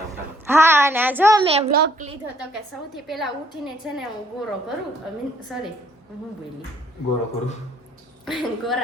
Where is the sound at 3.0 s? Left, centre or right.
Centre.